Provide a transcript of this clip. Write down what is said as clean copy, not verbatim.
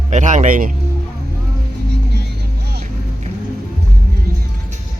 ไปทางใดนี่